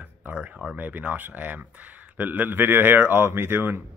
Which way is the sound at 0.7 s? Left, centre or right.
Right.